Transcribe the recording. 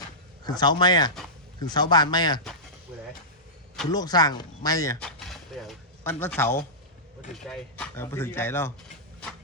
ขึ้นเสาไหมอ่ะ ขึ้นเสาบ้านไหมอ่ะ มื้อไหน ขึ้นโลกสร้างไหมอ่ะ ไม่อย่าง วันเสาร์ บ่ถึงใจ เออบ่ถึงใจเรา